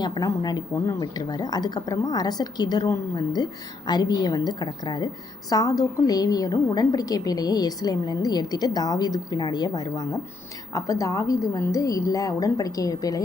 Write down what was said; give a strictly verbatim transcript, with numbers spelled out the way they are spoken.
அப்போனா முன்னாடி போகணுன்னு விட்டுருவார். அதுக்கப்புறமா அரசர் கிதரோன் வந்து அருவியை வந்து கடக்கிறாரு. சாதோக்கும் லேவியரும் உடன்படிக்கை பேழையை எருசலேம்லேருந்து எடுத்துகிட்டு தாவீதுக்கு பின்னாடியே வருவாங்க. அப்போ தாவீது வந்து இல்லை, உடன்படிக்கை பேழையை.